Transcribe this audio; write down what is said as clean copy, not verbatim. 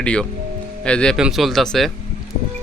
Radio. এই যে FM চলতেছে।